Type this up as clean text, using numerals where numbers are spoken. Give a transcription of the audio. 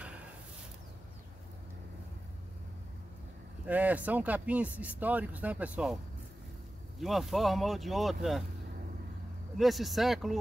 São capins históricos, né, pessoal? De uma forma ou de outra. Nesse século.